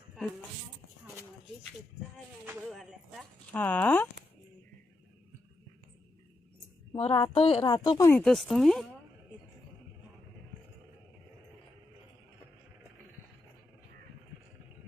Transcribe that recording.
हा, मग राहतो पण इथंच तुम्ही?